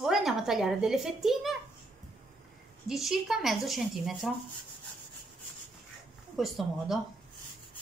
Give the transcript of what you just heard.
Ora andiamo a tagliare delle fettine di circa mezzo centimetro, in questo modo.